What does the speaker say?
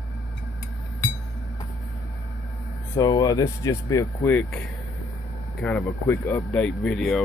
So this will just be a quick, kind of a quick update video.